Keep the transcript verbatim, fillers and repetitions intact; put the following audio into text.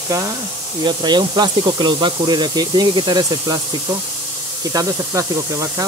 Acá y otro. Hay un plástico que los va a cubrir aquí. Tienen que quitar ese plástico. Quitando ese plástico que va acá.